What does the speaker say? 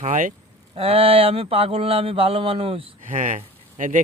হয়। এই আমি পাগল না, আমি ভালো মানুষ। হ্যাঁ।